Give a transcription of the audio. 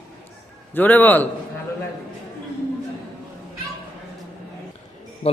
জোরে বল। ভালো লাগে।